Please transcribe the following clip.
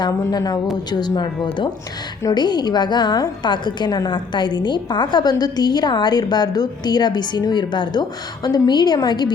ಜಾಮೂನ್ನ ನಾವು ಚೂಸ್ ಮಾಡ್ಬೋದು. ನೋಡಿ, ಇವಾಗ ಪಾಕಕ್ಕೆ ನಾನು ಹಾಕ್ತಾಯಿದ್ದೀನಿ. ಪಾಕ ಬಂದು ತೀರಾ ಆರಿರಬಾರ್ದು, ತೀರಾ ಬಿಸಿನೂ ಇರಬಾರ್ದು, ಒಂದು ಮೀಡಿಯಮ್ ಆಗಿ.